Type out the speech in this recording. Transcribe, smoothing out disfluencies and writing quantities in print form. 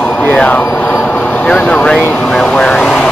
Yeah, there was an arrangement where